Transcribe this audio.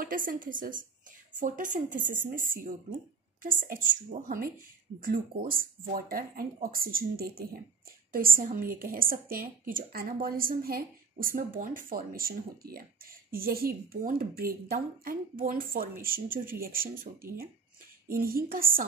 Photosynthesis. Photosynthesis में CO2 plus H2O हमें glucose, water and oxygen देते हैं। तो इससे हम ये कह सकते हैं कि जो एनाबॉलिज्म है उसमें बॉन्ड फॉर्मेशन होती है। यही bond breakdown and bond formation जो रिएक्शंस होती हैं, इन्हीं का।